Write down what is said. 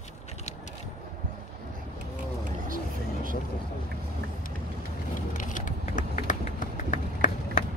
Oh, ça fait.